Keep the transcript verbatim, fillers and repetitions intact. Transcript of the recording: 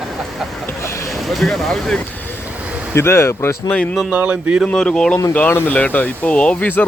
ഇത് പ്രശ്നം ഇന്നും നാളെയും തീരുന്ന ഒരു കോളൊന്നും കാണുന്നില്ല കേട്ടോ. ഇപ്പോൾ ഓഫീസർ.